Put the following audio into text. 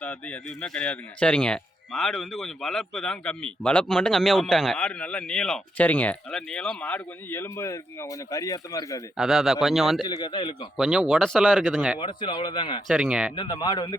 அது எதுவுமே கிடையாதுங்க. சரிங்க. மாடு வந்து கொஞ்சம் வளர்ப்பு தான் கம்மி. வளர்ப்பு மட்டும் கம்மியாக விட்டாங்க. மாடு நல்லா நீளம். சரிங்க. நல்லா நீளம். மாடு கொஞ்சம் எலும்பு இருக்குங்க, கொஞ்சம் கறியாத்தமா இருக்காது. அதான் அதான் கொஞ்சம் வந்து மேய்ச்சலுக்கு தான் இழுக்கும். கொஞ்சம் உடசலா இருக்குதுங்க. உடச்சல் அவ்வளவுதாங்க. சரிங்க. இன்னும் இந்த மாடு வந்து.